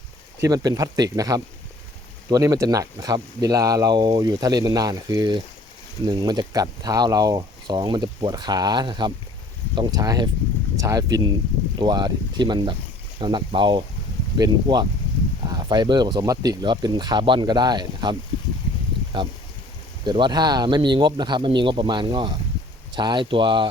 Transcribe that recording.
ที่มันเป็นพลาสติกนะครับ ตัวนี้มันจะหนักนะครับ เวลาเราอยู่ทะเลนานๆคือ หนึ่งมันจะกัดเท้าเราสองมันจะปวดขานะครับ ต้องใช้ฟินตัวที่มันแบบน้ำหนักเบา เป็นพวก ไฟเบอร์ผสมพลาสติก หรือว่าเป็นคาร์บอนก็ได้นะครับ ครับ เกิดว่าถ้าไม่มีงบนะครับ ไม่มีงบประมาณก็ ใช้ตัว